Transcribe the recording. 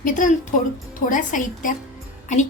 मित्रांनो, थोड्या साहित्यात आणि